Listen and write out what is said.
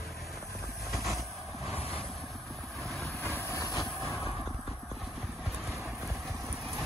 (no speech)